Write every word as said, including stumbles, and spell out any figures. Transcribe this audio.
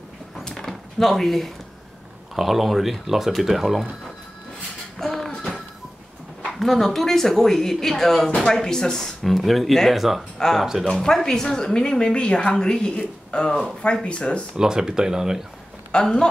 Not really. How, how long already? Lost appetite, how long? Um, no, no, two days ago he eat, eat uh, five pieces. Mm, that means eat Then, less ah. Turn upside down. Five pieces, meaning maybe you're hungry, he eat uh, five pieces. Lost appetite lah, right? Uh, not.